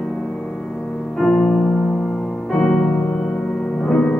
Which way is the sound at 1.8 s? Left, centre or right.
Left.